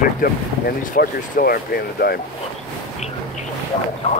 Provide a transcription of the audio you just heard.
Victim, and these fuckers still aren't paying a dime.